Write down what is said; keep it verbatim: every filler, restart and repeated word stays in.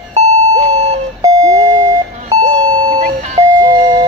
You bring cards?